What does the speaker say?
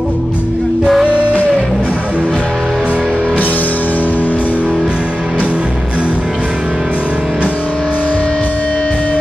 Yeah.